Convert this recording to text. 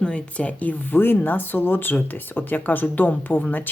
І ви насолоджуєтесь. От я кажу, дом повна.